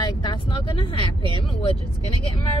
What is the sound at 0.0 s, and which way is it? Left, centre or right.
Vehicle, centre.